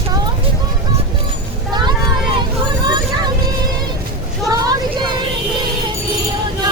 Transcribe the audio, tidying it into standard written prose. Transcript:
তারা এখনো জাগে স্বর্গের চেয়ে প্রিয়।